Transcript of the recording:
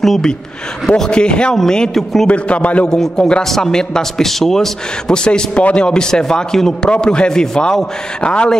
Clube, porque realmente o clube ele trabalha com o congraçamento das pessoas. Vocês podem observar que no próprio Revival a